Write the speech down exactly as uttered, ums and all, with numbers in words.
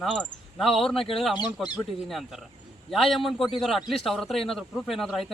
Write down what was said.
ನಾವು ನಾವು ಅವ್ರನ್ನ ಕೇಳಿದ್ರೆ ಅಮೌಂಟ್ ಕೊಟ್ಬಿಟ್ಟಿದ್ದೀನಿ ಅಂತಾರೆ. ಯಾವ ಅಮೌಂಟ್ ಕೊಟ್ಟಿದ್ದಾರೆ? ಅಟ್ಲೀಸ್ಟ್ ಅವ್ರ ಹತ್ರ ಏನಾದರೂ ಪ್ರೂಫ್ ಏನಾದರೂ ಐತೆ.